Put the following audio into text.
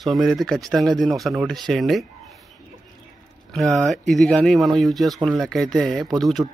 So మీరైతే ఖచ్చితంగా దీన్ని ఒకసారి నోటీస్ చేయండి. ఇది కానీ మనం యూజ్ చేసుకున్న లెక్క అయితే పొదుగు చుట్టూ.